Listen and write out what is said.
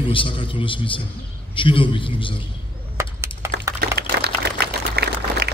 საქართველოს მიწა. მშვიდობით ნუგზარ.